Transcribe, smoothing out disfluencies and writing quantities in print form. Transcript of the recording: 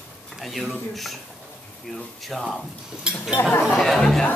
And you look charmed.